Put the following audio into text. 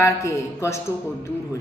के कष्टों को दूर हो।